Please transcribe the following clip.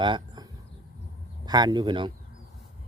ผ่านอยู่พี่น้อง